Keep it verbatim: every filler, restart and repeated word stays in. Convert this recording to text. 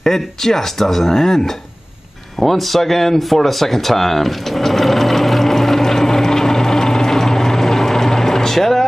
It just doesn't end. Once again, for the second time. Cheddar.